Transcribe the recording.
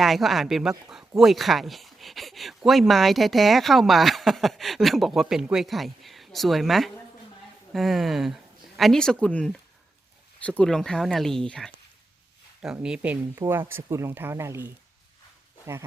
ายเขาอ่านเป็นว่ากล้วยไข่ กล้วยไม้แท้ๆเข้ามา แล้วบอกว่าเป็นกล้วยไข่ สวยไหม เอออันนี้สกุลรองเท้านาลีค่ะ ดอกนี้เป็นพวกสกุลรองเท้านาลี นะคะ